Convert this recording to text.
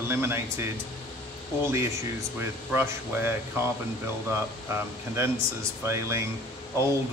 Eliminated all the issues with brush wear, carbon buildup, condensers failing, old